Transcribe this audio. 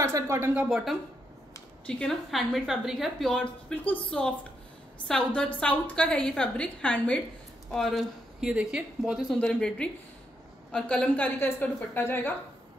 Side cotton का bottom, ठीक है ना, हैंडमेड फैब्रिक है, प्योर बिल्कुल सॉफ्ट साउथ का है ये फैब्रिक, हैंडमेड। और ये देखिए बहुत ही सुंदर एम्ब्रॉयडरी और कलमकारी का इसका दुपट्टा जाएगा।